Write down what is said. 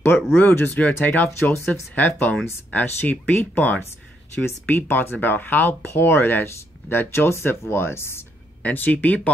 But Rouge is gonna take off Joseph's headphones as she beatboxed. She was beatboxing about how poor that Joseph was. And she beatboxed.